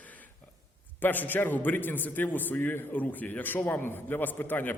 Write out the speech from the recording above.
В першу чергу беріть ініціативу в свої руки. Якщо для вас питання